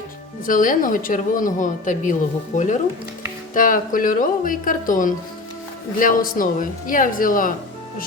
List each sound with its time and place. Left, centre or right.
0.4 s speech: left